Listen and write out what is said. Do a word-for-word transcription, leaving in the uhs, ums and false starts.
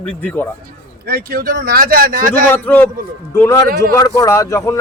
বৃদ্ধি করা। এই কেউ যেন না যায়, না যায়। শুধুমাত্র ডোনার জোগাড় করা যখন।